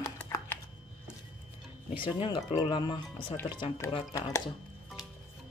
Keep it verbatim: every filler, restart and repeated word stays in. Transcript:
Mixernya nggak perlu lama, asal tercampur rata aja.